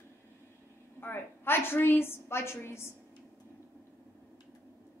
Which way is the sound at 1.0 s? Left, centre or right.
Left.